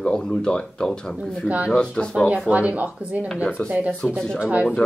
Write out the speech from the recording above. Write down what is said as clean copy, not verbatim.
War auch null Downtime gefühlt. Ne? Das war ja gerade eben auch gesehen im Let's Play, das zog sich einmal runter.